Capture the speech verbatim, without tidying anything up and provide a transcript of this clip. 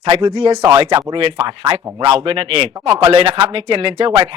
ใช้พื้นที่ใช้สอยจากบริเวณฝาท้ายของเราด้วยนั่นเอง ต้องบอกก่อนเลยนะครับ Next Gen Ranger Wildtrak.